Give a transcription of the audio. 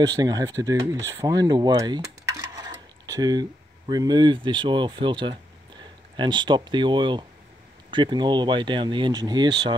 First thing I have to do is find a way to remove this oil filter and stop the oil dripping all the way down the engine here. So.